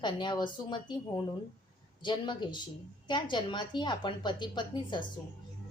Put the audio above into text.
कन्या वसुमती होऊन जन्म घेशील. त्या जन्मातही आपण पती पत्नीच असू.